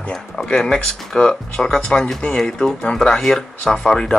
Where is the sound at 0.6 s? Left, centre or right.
Centre.